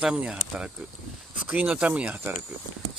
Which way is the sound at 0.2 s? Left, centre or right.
Centre.